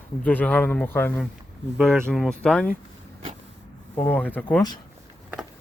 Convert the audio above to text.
В дуже гарному, хайному збереженому стані. Пороги також.